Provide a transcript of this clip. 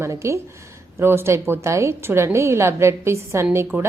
మనకి రోస్ట్ అయిపోతాయి. చూడండి, ఇలా బ్రెడ్ పీసెస్ అన్నీ కూడా.